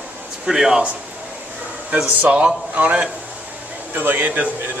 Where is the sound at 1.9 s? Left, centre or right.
Right.